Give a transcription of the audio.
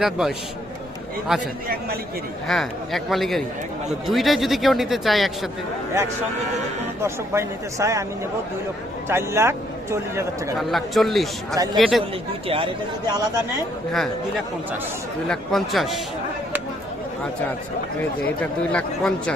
দাঁত বয়স। আচ্ছা। এক মালিকেরই। হ্যাঁ, এক মালিকেরই। তো দুইটাই যদি কেউ নিতে চায় একসাথে? একসঙ্গে যদি কোনো দর্শক ভাই নিতে চায়, আমি নেব 4,40,000 টাকা। 4,40,000। আর 4 লাখ কেটে 40 দুইটা। আর এটা যদি আলাদা নেয়, 2,50,000। 2,50,000। আচ্ছা, এই যে এটা 2,50,000।